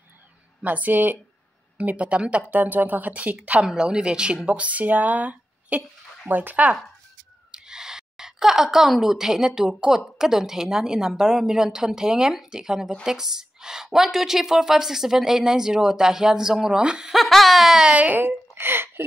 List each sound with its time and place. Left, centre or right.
0.6 s speech: right
2.5 s speech: right
3.6 s a woman's voice: centre
7.5 s a woman's voice: centre
17.2 s a sound: centre
17.8 s speech: right